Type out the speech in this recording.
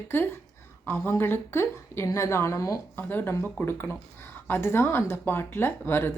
அவங்களுக்கு என்ன தானமோ அதை நம்ம கொடுக்கணும். அதுதான் அந்த பாட்டில் வருது.